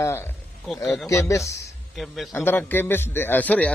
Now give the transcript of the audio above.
Kembes, antara Kembes, sorry.